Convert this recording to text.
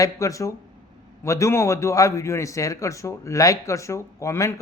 કરશો, વધુમાં વધુ આ વિડીયોને શેર કરશો, લાઇક કરશો, કોમેન્ટ.